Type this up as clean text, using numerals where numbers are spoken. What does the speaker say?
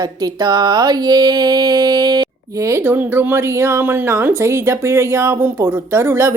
சக்தி தாயே. ஏதொன்றும் அறியாமல் நான் செய்த பிழையாவும் பொறுத்தருள.